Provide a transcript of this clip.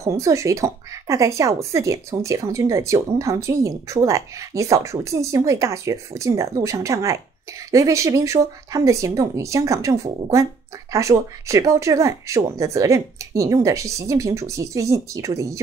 红色水桶，大概下午4点从解放军的九龙塘军营出来，以扫除浸信会大学附近的路上障碍。有一位士兵说，他们的行动与香港政府无关。他说：“止暴制乱是我们的责任。”引用的是习近平主席最近提出的一句。